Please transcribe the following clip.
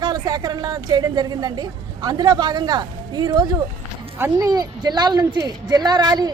సేకరణ చేయడం జరిగిందండి. అందులో భాగంగా ఈరోజు అన్ని జిల్లాల నుంచి జిల్లా ర్యాలీ.